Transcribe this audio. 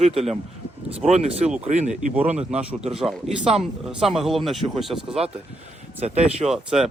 Жителям Збройних сил України і боронить нашу державу. І саме головне, що хочеться сказати, це те, що це.